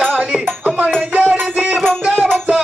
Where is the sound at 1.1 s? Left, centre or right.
Right.